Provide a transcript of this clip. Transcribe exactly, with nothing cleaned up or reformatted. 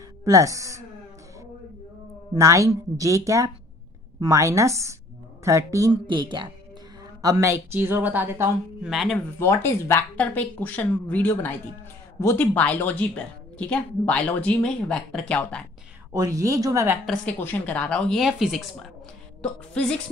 Plus nine j cap minus thirteen k cap. अब मैं एक चीज़ और बता देता हूँ, मैंने what is vector पे एक क्वेश्चन वीडियो बनाई थी, वो थी बायोलॉजी पर, ठीक है, बायोलॉजी में वेक्टर क्या होता है, और ये जो मैं वेक्टर्स के क्वेश्चन करा रहा हूँ ये है फिजिक्स पर। तो फिजिक्स।